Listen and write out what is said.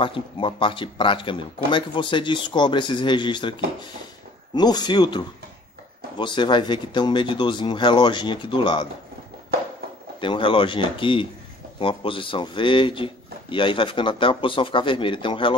Uma parte prática mesmo. Como é que você descobre esses registros aqui? No filtro, você vai ver que tem um medidorzinho, um reloginho aqui do lado. Tem um reloginho aqui com a posição verde e aí vai ficando até a posição ficar vermelha. Tem um